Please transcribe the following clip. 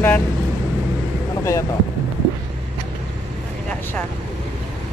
Ano kaya to? Ano na siya?